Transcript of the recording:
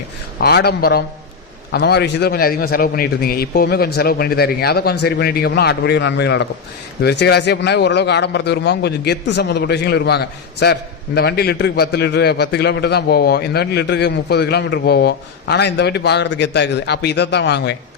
ஆடம்பரம் அந்த மாதிரி விஷயத்தில் கொஞ்சம் அதிகமாக செலவு பண்ணிட்டு இருந்தீங்க. இப்போவுமே கொஞ்சம் செலவு பண்ணிட்டு தான் இருக்கீங்க. அதை கொஞ்சம் சரி பண்ணிட்டீங்க அப்படின்னா ஆட்டோமேட்டிக்காக நன்மைகள் நடக்கும். இந்த விருச்சிக ராசி அப்படின்னா ஓரளவுக்கு ஆடம்பரத்தை விரும்புவாங்க, கொஞ்சம் கெத்து சம்மந்தப்பட்ட விஷயங்கள் விரும்புவாங்க. சார் இந்த வண்டி லிட்டருக்கு 10 கிலோமீட்டர் தான் போவோம், இந்த வண்டி லிட்டருக்கு 30 கிலோமீட்டர் போவோம், ஆனால் இந்த வண்டி பார்க்குறதுக்கு கெத்தாகுது, அப்போ இதை தான் வாங்குவேன்.